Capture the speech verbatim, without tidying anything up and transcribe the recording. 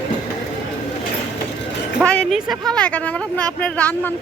ভাই নিচে ফালায় কারণ আমার আপনার আপনার রান মান।